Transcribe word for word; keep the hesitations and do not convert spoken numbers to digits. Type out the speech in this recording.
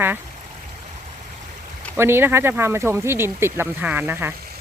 วันนี้นะคะจะพามาชมที่ดินติดลำธารนะคะ